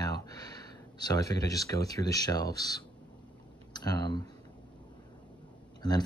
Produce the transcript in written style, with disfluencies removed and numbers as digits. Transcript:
Now. So I figured I'd just go through the shelves and then